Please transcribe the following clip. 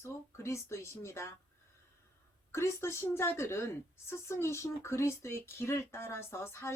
그리스도이십니다. 그리스도 신자들은 스승이신 그리스도의 길을 따라서